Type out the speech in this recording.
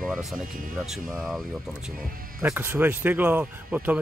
Razgovara sa nekim igračima, ali o tome ćemo kasnije. Neka su već stigla, o tome.